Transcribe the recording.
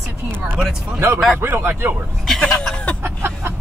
Of humor. But it's funny. No, because we don't like yours.